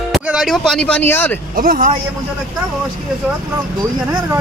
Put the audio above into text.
गाड़ी में पानी पानी यार। अब हाँ ये मुझे लगता है वॉश की वजह से पूरा धोई है ना यार।